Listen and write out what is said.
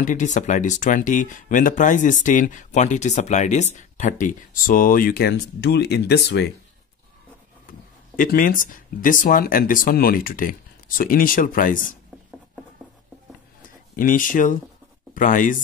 Quantity supplied is 20. When the price is 10, quantity supplied is 30. So you can do in this way. It means this one and this one no need to take. So initial price